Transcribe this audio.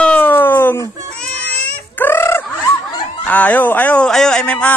Ayo, ayo, ayo MMA.